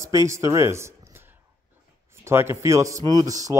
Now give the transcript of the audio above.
Space there is. Until I can feel it smooth to slide.